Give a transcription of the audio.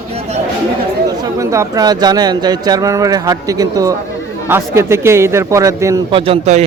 দর্শক কিন্তু আপনারা জানেন যে এই চেয়ারম্যান বাড়ির হাটটি কিন্তু আজকে থেকে ঈদের পরের দিন পর্যন্ত এই